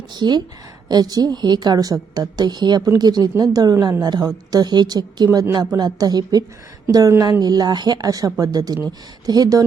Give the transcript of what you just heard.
ही याची हे काढू शकतात. तर हे आपण गिरणीतनं दळून आणणार आहोत. तर हे चक्कीमधनं आपण आता हे पीठ दळून आणलेलं आहे अशा पद्धतीने. तर हे दोन.